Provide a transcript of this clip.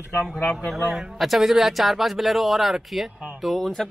काम खराब कर रहा हूँ। अच्छा विजय भैया, 4-5 बोलेरो और आ रखी है। हाँ। तो उन सब।